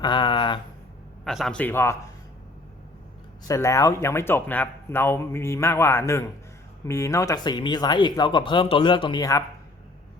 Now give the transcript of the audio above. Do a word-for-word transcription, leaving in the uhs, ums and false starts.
อ่า อ่าสามสีพอ เสร็จแล้วยังไม่จบนะครับ เรามีมากกว่า หนึ่ง มีนอกจากสีมีไซส์อีก เราก็เพิ่มตัวเลือกตรงนี้ครับ